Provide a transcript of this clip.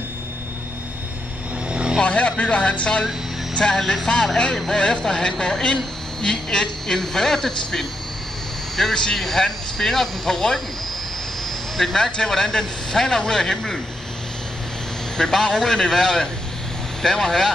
Og her bygger han så, tager han lidt fart af, hvorefter han går ind i et inverted spin. Det vil sige, at han spinner den på ryggen. Læg mærke til, hvordan den falder ud af himlen. Men bare rolig, mine værre damer og herrer.